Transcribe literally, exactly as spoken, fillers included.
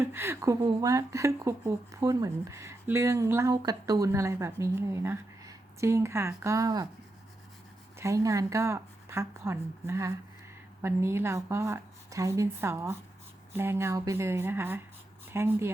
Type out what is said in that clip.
ครูปูว่าครูปูพูดเหมือนเรื่องเล่าการ์ตูนอะไรแบบนี้เลยนะ จริงค่ะก็แบบ ใช้งานก็พักผ่อนนะคะ วันนี้เราก็ใช้ดินสอ แรงเงาไปเลยนะคะ แท่งเดียว